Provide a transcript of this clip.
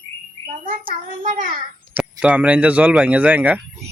তো আমরা ইন্দা জল ভাঙে যাই গা।